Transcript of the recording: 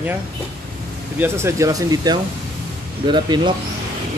Biasa saya jelasin detail. Udah ada pin lock.